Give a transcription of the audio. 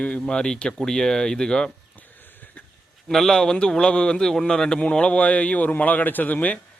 மாறிக்கக்கூடிய இதுக நல்லா வந்து உழவு வந்து 1 2 3 உழவாகி ஒரு மழை கிடைச்சதுமே.